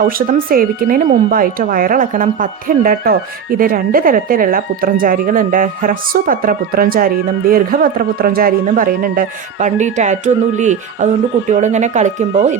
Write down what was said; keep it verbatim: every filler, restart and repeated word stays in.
ഔഷധം സേവിക്കുന്നതിന് മുമ്പായിട്ട് വയറിളക്കണം, പഥ്യമുണ്ട് കേട്ടോ. ഇത് രണ്ട് തരത്തിലുള്ള പുത്രഞ്ചാരികളുണ്ട്. ഹ്രസ്വപത്ര പുത്രഞ്ചാരി എന്നും ദീർഘപത്ര പുത്രഞ്ചാരി എന്നും പറയുന്നുണ്ട്. പണ്ട് ഈ ടാറ്റു ഒന്നുമില്ലേ, അതുകൊണ്ട് കുട്ടികളിങ്ങനെ കളിക്കുമ്പോൾ.